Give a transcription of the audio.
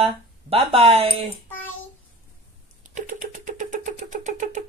Bye bye. Bye.